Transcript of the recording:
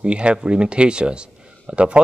We have limitations. The first